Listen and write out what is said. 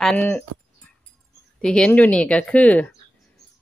อันที่เห็นอยู่นี่ก็คือ